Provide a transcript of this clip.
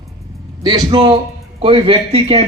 દેશનો કોઈ વ્યક્તિ ક્યાંય.